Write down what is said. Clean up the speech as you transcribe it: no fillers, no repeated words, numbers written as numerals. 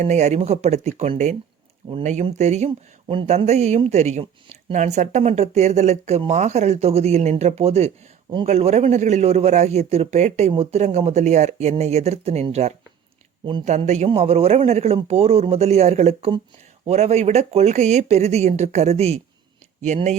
என்னை அறிமுகப்படுத்திக் கொண்டேன். உன்னையும் தெரியும், உன் தந்தையையும் தெரியும். நான் சட்டமன்ற தேர்தலுக்கு மாகரல் தொகுதியில் நின்றபோது உங்கள் உறவினர்களில் ஒருவராகிய திரு பேட்டை முத்துரங்க முதலியார் என்னை எதிர்த்து நின்றார். உன் தந்தையும் அவர் உறவினர்களும் போரூர் முதலியார்களுக்கும் உறவை விட கொள்கையே பெரிது என்று கருதி என்னை